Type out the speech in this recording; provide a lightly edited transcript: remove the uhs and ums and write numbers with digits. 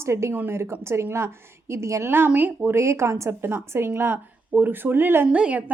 Heading ஒன்று இருக்கும், சரிங்களா? இது எல்லாமே ஒரே கான்செப்ட் தான், சரிங்களா? ஒரு சொல்லுலேருந்து எத்தனை